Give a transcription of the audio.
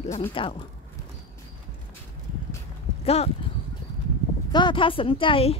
หลังเก่า ก็ถ้าสนใจ